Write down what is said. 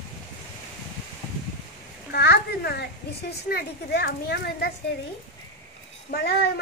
காற்று விசு விசுன்னு அடிக்குது. அம்மியாமல் இருந்தால் சரி. மழை வர.